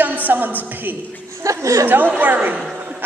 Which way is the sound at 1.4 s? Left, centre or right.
Right.